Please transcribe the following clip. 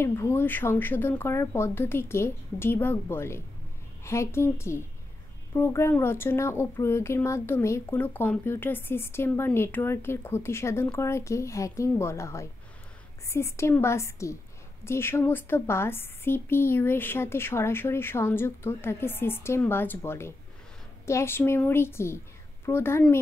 ভুল সংশোধন করার পদ্ধতিকে ডিবাগ বলে। হ্যাকিং কি? প্রোগ্রাম রচনা ও প্রয়োগের মাধ্যমে কোনো কম্পিউটার সিস্টেম বা নেটওয়ার্কের ক্ষতি সাধন করাকে হ্যাকিং বলা হয়। সিস্টেম বাস কি? যে সমস্ত বাস সিপিইউ এর সাথে সরাসরি সংযুক্ত তাকে সিস্টেম বাস বলে। ক্যাশ মেমোরি কি? প্রধান।